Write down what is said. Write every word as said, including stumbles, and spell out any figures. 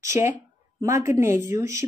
C, magneziu și